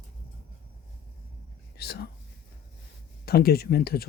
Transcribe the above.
그래서 당겨주면 더.